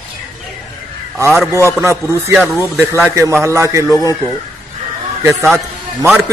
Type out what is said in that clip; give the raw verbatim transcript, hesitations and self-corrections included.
और वो अपना पुरुषिया रूप दिखला के मोहल्ला के लोगों को के साथ मारपीट।